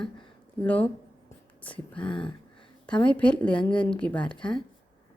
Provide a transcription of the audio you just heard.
ลบ 15ทำให้เพชรเหลือเงินกี่บาทคะ?